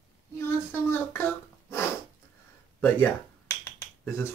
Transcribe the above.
You want some little Coke? But yeah, this is